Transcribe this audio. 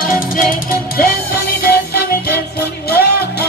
Say, dance for me, dance for me, dance for me, whoa.